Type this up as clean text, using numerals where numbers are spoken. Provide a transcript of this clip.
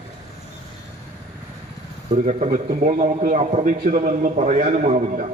ഒരു ഘട്ടം എത്തുമ്പോൾ നമുക്ക് അപ്രതീക്ഷിതമെന്ന് പറയാനുമാവില്ല.